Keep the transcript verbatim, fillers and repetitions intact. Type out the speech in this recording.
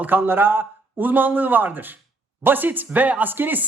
Kalkanlara uzmanlığı vardır. Basit ve askeri.